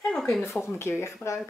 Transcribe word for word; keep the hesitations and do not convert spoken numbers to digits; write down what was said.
En dan kun je hem de volgende keer weer gebruiken.